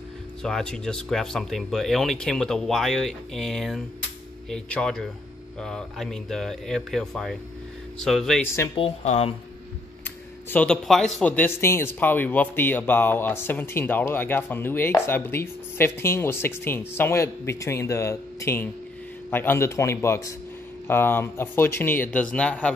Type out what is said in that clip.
So I actually just grabbed something, but it only came with a wire and a charger. I mean the air purifier. So it's very simple. So the price for this thing is probably roughly about $17. I got from Newegg, I believe 15 or 16, somewhere between the teen, like under 20 bucks. Unfortunately, it does not have